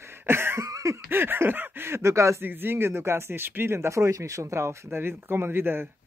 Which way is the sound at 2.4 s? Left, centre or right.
Right.